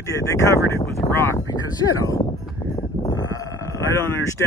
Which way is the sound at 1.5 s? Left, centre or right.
Left.